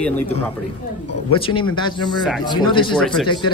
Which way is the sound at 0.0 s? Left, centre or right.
Centre.